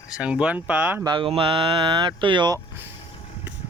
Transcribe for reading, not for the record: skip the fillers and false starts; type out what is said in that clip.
Isang buwan pa bago matuyo.